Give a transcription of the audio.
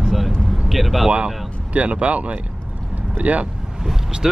So getting about now. Getting about, mate. But yeah, let's do